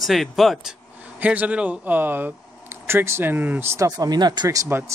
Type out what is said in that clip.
Say it, but here's a little tricks and stuff. I mean, not tricks, but